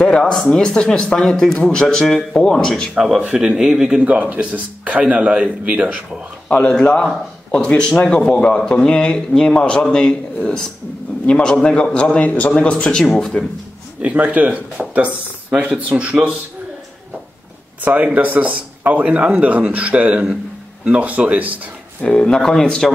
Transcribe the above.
Teraz nie jesteśmy w stanie tych dwóch rzeczy połączyć. Aber für den ewigen Gott ist es keinerlei Widerspruch. Ale dla odwiecznego Boga to nie ma żadnego sprzeciwu w tym. Ich möchte zum Schluss zeigen, dass das auch in anderen Stellen noch so ist. Na koniec chciałbym